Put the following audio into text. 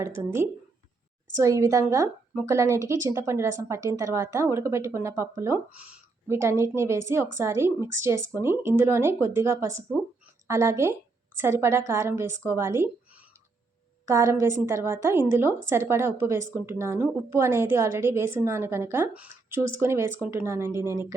పడుతుంది. సో ఈ విధంగా ముక్కలన్నిటికీ చింతపండు రసం పట్టిన తర్వాత ఉడకబెట్టుకున్న పప్పులో వీటన్నిటిని వేసి ఒకసారి మిక్స్ చేసుకుని ఇందులోనే కొద్దిగా పసుపు అలాగే సరిపడా కారం వేసుకోవాలి. కారం వేసిన తర్వాత ఇందులో సరిపడా ఉప్పు వేసుకుంటున్నాను. ఉప్పు అనేది ఆల్రెడీ వేసున్నాను కనుక చూసుకుని వేసుకుంటున్నానండి నేను ఇక్కడ.